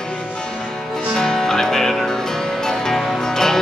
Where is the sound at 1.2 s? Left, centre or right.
Centre.